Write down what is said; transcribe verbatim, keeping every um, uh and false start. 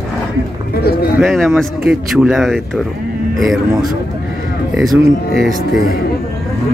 Vean nada más qué chulada de toro, hermoso. Es un, este...